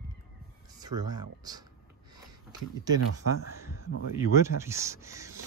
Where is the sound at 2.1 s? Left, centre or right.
Centre.